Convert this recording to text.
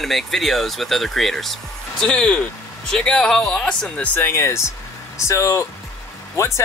To make videos with other creators. Dude, check out how awesome this thing is. So, what's